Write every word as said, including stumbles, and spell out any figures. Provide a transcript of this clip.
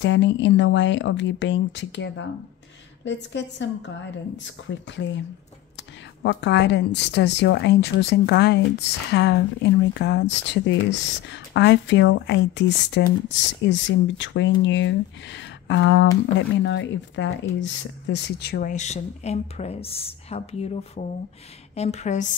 Standing in the way of you being together. Let's get some guidance quickly. What guidance does your angels and guides have in regards to this? I feel a distance is in between you. Um, let me know if that is the situation. Empress, how beautiful. Empress.